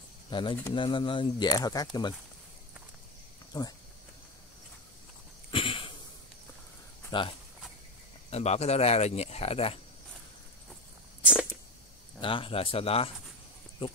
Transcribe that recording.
Là nó dễ thao tác cho mình. Rồi anh bỏ cái đó ra rồi nhẹ thả ra. Đó, rồi sau đó rút.